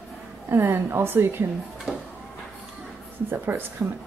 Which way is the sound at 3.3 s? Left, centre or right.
Right.